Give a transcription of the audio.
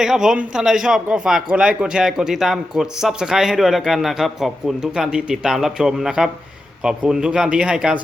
ครับผมท่านใดชอบก็ฝากกดไลค์กดแชร์กดติดตามกด Subscribe ให้ด้วยแล้วกันนะครับ ขอบคุณทุกท่านที่ติดตามรับชมนะครับ ขอบคุณทุกท่านที่ให้การ